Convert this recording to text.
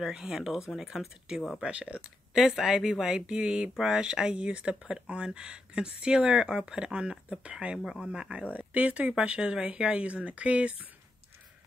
Handles when it comes to duo brushes. This IVY Beauty brush I use to put on concealer or put on the primer on my eyelid. These three brushes right here I use in the crease.